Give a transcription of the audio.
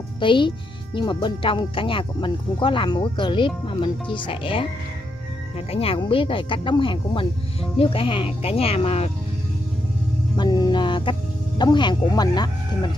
Tí, nhưng mà bên trong cả nhà của mình cũng có làm một cái clip mà mình chia sẻ, cả nhà cũng biết rồi cách đóng hàng của mình. Nếu cả nhà mà mình cách đóng hàng của mình á thì mình.